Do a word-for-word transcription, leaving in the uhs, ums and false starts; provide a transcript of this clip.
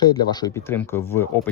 Для вашої підтримки в описі.